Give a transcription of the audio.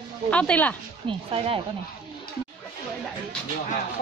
เอาติล่ะ นี่ใส่ได้ตัวนี้